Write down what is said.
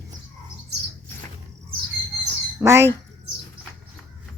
Bye.